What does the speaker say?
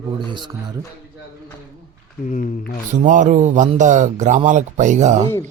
కూడా చేసుకున్నారు. సుమారు 100 గ్రామాలకు పైగా.